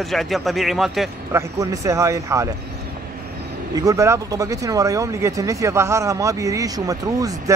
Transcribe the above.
يرجع الديل طبيعي مالته راح يكون نسى هاي الحالة. يقول بلابل طبقتهن ورا يوم لقيت النثيه ظهرها ما بيريش ومتروس.